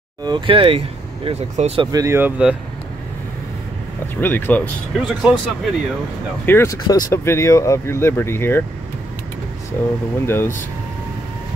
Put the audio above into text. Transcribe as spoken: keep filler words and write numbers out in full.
Okay, here's a close-up video of the, that's really close. Here's a close-up video. No, here's a close-up video of your Liberty here. So the windows.